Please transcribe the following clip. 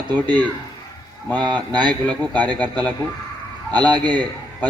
తోటి మా నాయకులకు, కార్యకర్తలకు, అలాగే.